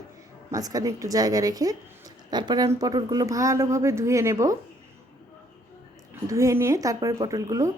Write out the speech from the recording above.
মাঝখানে একটু জায়গা রেখে। তারপরে আমি পটলগুলো ভালোভাবে ধুয়ে নেব। ধুয়ে নিয়ে তারপরে পটলগুলো।